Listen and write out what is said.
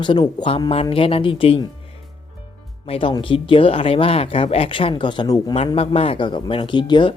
สนุกความมันแค่นั้นจริง ๆ ไม่ต้องคิดเยอะอะไรมากครับแอคชั่นก็สนุกมันมากๆก็ไม่ต้องคิดเยอะ